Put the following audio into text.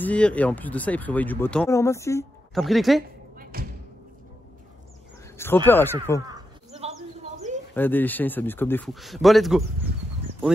Et en plus de ça, il prévoit du beau temps. Alors ma fille, t'as pris les clés? J'ai trop peur à chaque fois. Regardez les chiens, ils s'amusent comme des fous. Bon, let's go. On